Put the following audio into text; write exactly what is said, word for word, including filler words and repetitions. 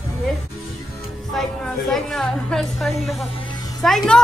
Yeah. It's like no, it's like no, it's like no. It's like no.